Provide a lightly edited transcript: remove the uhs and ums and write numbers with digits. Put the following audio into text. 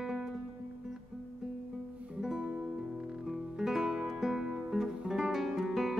(no speech)